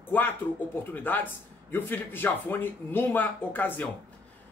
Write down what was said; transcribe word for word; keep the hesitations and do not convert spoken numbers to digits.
Quatro oportunidades e o Felipe Giaffone numa ocasião.